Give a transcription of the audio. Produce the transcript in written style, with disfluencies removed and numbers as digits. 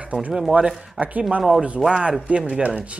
Cartão de memória, aqui manual de usuário, termo de garantia.